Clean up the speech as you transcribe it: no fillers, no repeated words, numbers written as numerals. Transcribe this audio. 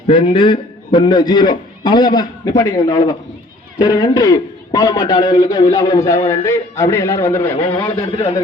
2 1 0. அவ்வளோதான்ப்பா, நிப்பாட்டிக்கங்க, அவ்வளோதான். சரி, நன்றி. கோலமாட்ட அனைவர்களுக்கு விழா குழும சார்பாக நன்றி. அப்படியே எல்லாரும் வந்துருங்க, உங்க கோலத்தை எடுத்துட்டு வந்துருங்க.